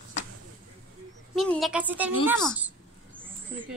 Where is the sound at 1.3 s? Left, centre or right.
Centre.